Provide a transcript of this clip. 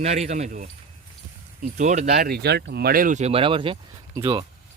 Greenery તમે જુઓ, જોરદાર રિઝલ્ટ મળેલું છે, બરાબર છે. જુઓ.